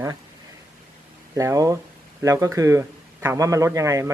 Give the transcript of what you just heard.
นะ แล้วก็คือถามว่ามันลดยังไง